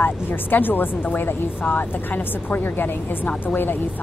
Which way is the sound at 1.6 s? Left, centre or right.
Left.